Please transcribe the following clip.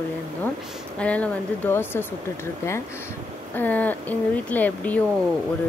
சொல்லியிருந்தோம். அதனால் வந்து தோசை சுட்டுட்ருக்கேன். எங்கள் வீட்டில் எப்படியும் ஒரு